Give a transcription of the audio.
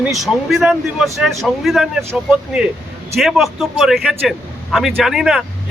তিনি সংবিধান দিবসে সংবিধানের শপথ নিয়ে যে বক্তব্য রেখেছেন, আমি জানি না।